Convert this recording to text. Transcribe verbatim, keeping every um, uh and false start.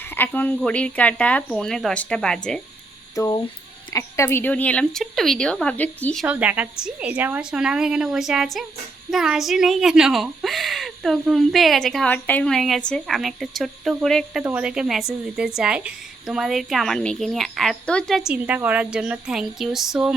এখন ঘড়ির কাঁটা পৌনে দশটা বাজে। তো একটা ভিডিও নিয়ে এলাম, ছোট্ট ভিডিও। ভাবছো কী সব দেখাচ্ছি? এই যে আমার সোনা এখানে বসে আছে, তো হাসি নেই কেন? তো ঘুম পেয়ে গেছে, খাওয়ার টাইম হয়ে গেছে। আমি একটা ছোট্ট করে একটা তোমাদেরকে মেসেজ দিতে চাই। তোমাদেরকে আমার মেয়েকে নিয়ে এতটা চিন্তা করার জন্য thank you so.